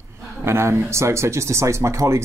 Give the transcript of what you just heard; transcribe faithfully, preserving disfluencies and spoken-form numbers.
And um, so, so just to say to my colleagues.